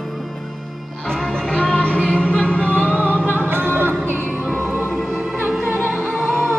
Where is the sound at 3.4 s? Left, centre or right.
Right.